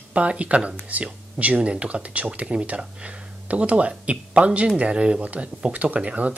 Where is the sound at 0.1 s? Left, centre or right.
Right.